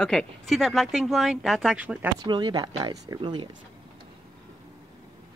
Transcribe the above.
Okay, see that black thing flying? That's really a bat, guys. It really is.